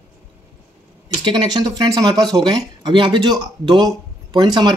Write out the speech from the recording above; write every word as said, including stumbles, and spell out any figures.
इसके कनेक्शन तो फ्रेंड्स हमारे पास हो गए हैं। अब यहाँ पे जो दो पॉइंट्स हमारे